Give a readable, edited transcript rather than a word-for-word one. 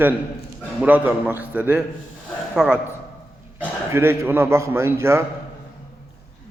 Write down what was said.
Murad almak istedi. Fakat Cüreyc ona bakmayınca.